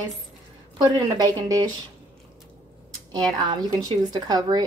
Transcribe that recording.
Put it in the baking dish, and you can choose to cover it.